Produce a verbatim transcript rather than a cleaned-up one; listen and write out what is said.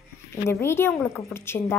இந்த வீடியோ உங்களுக்கு பிடிச்சிருந்தா.